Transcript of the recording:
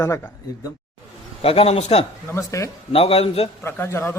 झाला का? एकदम. काका नमस्कार. नमस्ते. नाव काय तुमचं? प्रकाश जनार्दन.